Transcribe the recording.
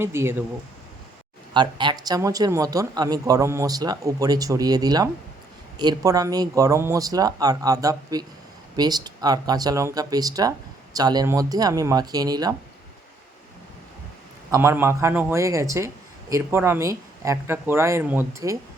দিয়ে দেবো। আর 1 চামচের মতন আমি গরম মশলা উপরে ছড়িয়ে দিলাম। এরপর আমি গরম মশলা আর আদা পেস্ট আর কাঁচা লঙ্কা পেস্টটা চালের মধ্যে আমি মাখিয়ে নিলাম। আমার মাখানো হয়ে গেছে। এরপর আমি একটা কড়াইয়ের মধ্যে।